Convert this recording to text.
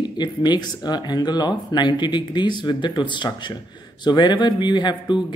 It makes an angle of 90 degrees with the tooth structure. So wherever we have to